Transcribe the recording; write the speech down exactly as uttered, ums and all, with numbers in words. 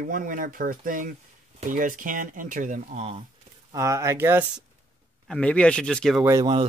One winner per thing, but you guys can enter them all. Uh, I guess maybe I should just give away one of the